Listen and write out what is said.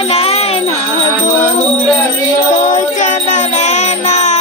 नैना लोचन नैना।